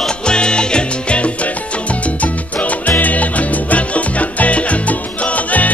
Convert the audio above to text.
Juegues, que eso es un problema. Jugar con candela tú no.